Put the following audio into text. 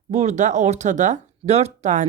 Burada ortada 4 tane.